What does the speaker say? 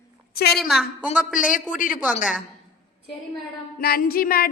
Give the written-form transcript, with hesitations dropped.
சரிம்மா, உங்க பிள்ளைய கூட்டிட்டு போங்க. சரி மேடம். நன்றி மேடம்.